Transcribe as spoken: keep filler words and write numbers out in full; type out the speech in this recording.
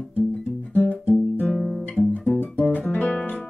(no speech)